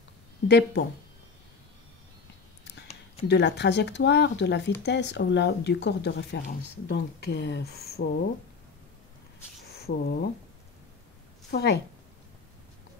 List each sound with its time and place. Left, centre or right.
0.5 s speech: left
3.3 s speech: left
9.8 s speech: left
11.5 s speech: left